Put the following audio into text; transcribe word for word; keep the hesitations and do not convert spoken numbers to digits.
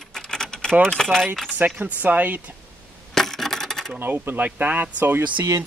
First side, second side. It's gonna open like that. So you see.